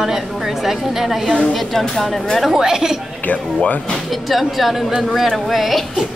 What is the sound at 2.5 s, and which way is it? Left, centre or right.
Speech, centre.